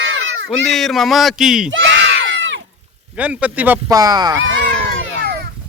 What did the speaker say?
उंदीर मामा की, गणपती बाप्पा.